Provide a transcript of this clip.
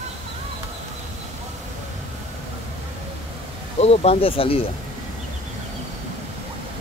Todos van de salida.